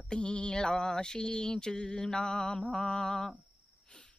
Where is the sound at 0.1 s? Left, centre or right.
Left.